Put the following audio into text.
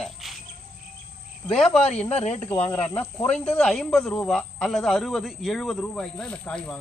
வியாபாரி என்ன ரேட்டுக்கு வாங்குறாருன்னா குறைந்தது 50 ரூபா அல்லது 60-70 ரூபாய்க்கு தான் இந்த காய் வாங்க.